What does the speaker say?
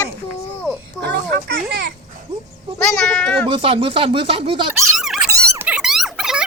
ปูปู มะนาว โอ้มือสั่นมือสั่นมือสั่นมือสั่น